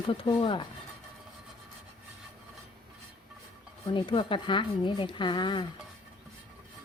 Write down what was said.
ทั่วๆ คนในทั่วกระทะอย่างนี้เลยค่ะ